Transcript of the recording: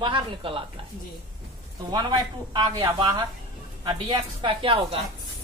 बाहर निकल आता है। जी। तो 1/2 आ गया बाहर, और dx का क्या होगा?